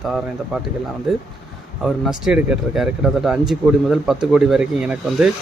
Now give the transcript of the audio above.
தாரேன். இந்த பாட்டுக்கெல்லாம் வந்து அவர் நஷ்டஈடு கேட்டிருக்காரு. கிட்டத்தட்ட 5 கோடி முதல் 10 கோடி வரைக்கும் எனக்கு வந்து.